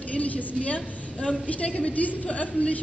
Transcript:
Ähnliches mehr. Ich denke, mit diesen Veröffentlichungen